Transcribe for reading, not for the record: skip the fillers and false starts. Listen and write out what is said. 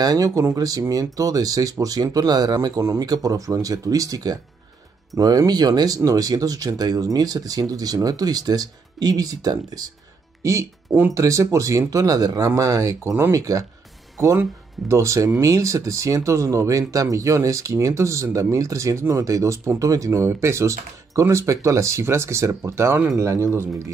Año con un crecimiento de 6% en la derrama económica por afluencia turística, 9.982.719 turistas y visitantes, y un 13% en la derrama económica, con 12.790.560.392.29 pesos con respecto a las cifras que se reportaron en el año 2019.